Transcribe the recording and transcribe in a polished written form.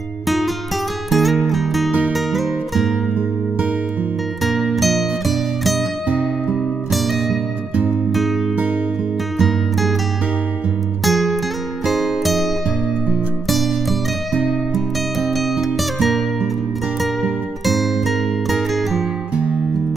(no speech)